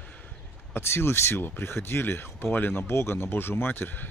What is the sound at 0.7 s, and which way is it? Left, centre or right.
Speech, left.